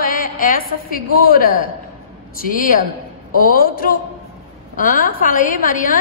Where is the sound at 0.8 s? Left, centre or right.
Left.